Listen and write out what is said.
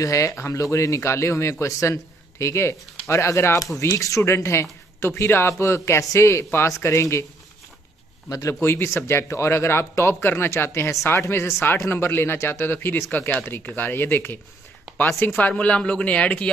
जो है हम लोगों ने निकाले हुए हैं क्वेश्चन, ठीक है। और अगर आप वीक स्टूडेंट हैं तो फिर आप कैसे पास करेंगे, मतलब कोई भी सब्जेक्ट। और अगर आप टॉप करना चाहते हैं, 60 में से 60 नंबर लेना चाहते हैं, तो फिर इसका क्या तरीक़ेकार है। ये देखें, पासिंग फार्मूला हम लोगों ने ऐड किया।